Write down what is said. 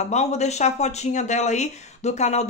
Bom? Vou deixar a fotinha dela aí do canal.